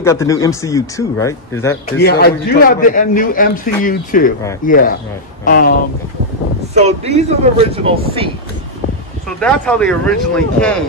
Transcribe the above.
Got the new MCU2, right? Is that Yeah, I do have the new MCU2. Right. Yeah. Right. So these are the original seats. So that's how they originally came.